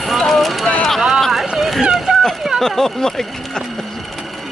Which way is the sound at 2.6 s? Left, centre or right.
Centre.